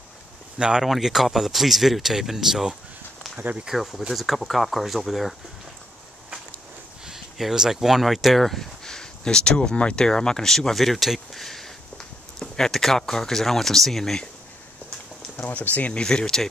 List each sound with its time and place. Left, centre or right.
0.6 s speech: centre
0.8 s speech: centre
3.3 s speech: right
3.7 s speech: centre
7.1 s speech: centre
15.5 s speech: left
15.9 s speech: centre